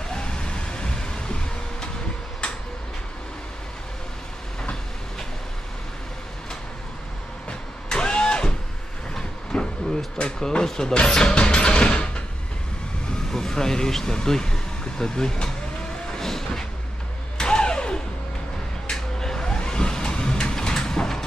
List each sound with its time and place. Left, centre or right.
0.1 s a sound: centre
7.9 s vehicle: centre
10.4 s speech: centre
13.3 s speech: centre
16.2 s a sound: centre
18.9 s vehicle: centre